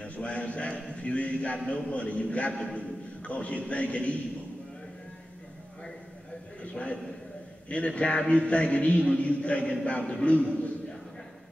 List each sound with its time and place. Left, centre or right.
0.0 s a man's voice: left
6.6 s a sound: left
7.7 s a man's voice: left